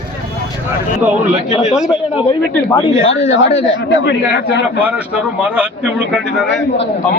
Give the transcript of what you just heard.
ಅವರು ಲಕ್ಕಿ ದಯವಿಟ್ಟು ಬಾಡಿ. ಜನ ಫಾರೆಸ್ಟ್ ಅವರು ಮರ ಹತ್ತಿ ಉಳ್ಕೊಂಡಿದ್ದಾರೆ.